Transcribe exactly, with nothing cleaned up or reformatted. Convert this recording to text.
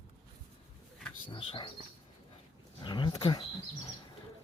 Ось наша рулетка.